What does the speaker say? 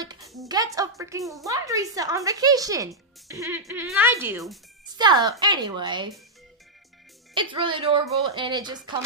Like, gets a freaking laundry set on vacation? I do. So, anyway, it's really adorable, and it just comes